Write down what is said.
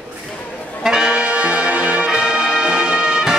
(no speech)